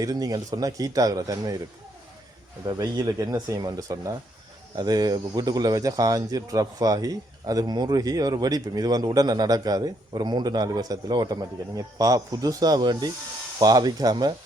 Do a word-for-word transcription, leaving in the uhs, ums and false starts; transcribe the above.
இருந்தீங்கன்னு சொன்னால் ஹீட் ஆகிற தன்மை இருக்குது. இப்போ வெயிலுக்கு என்ன செய்யுமென்று சொன்னால், அது வீட்டுக்குள்ளே வச்சா காஞ்சி ட்ரஃப் ஆகி அது முருகி ஒரு வெடிப்பும். இது வந்து உடனே நடக்காது, ஒரு மூன்று நாலு வருஷத்தில் ஆட்டோமேட்டிக்காக. நீங்கள் பா புதுசாக வேண்டி பாவிக்காமல்.